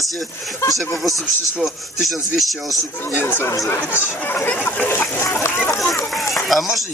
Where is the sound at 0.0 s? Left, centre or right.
Centre.